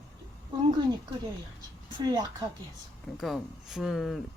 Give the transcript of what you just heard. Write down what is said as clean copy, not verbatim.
은근히 끓여야지. 불 약하게 해서. 그러니까 불.